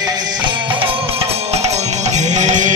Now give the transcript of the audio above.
(no speech)